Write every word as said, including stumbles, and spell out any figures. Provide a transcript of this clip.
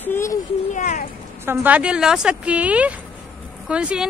Key here. Somebody lost a key. Kung sino